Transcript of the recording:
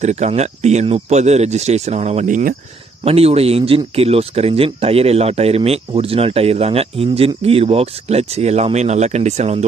இருக்காங்க. TN 30 registration ஆன வண்டிங்க. வண்டியோட engine Kirloskar engine, tyre எல்லா டயருமே ஒரிஜினல் டயர் தாங்க. இன்ஜின், கீர் பாக்ஸ், கிளச் எல்லாமே நல்ல கண்டிஷனில் வந்து.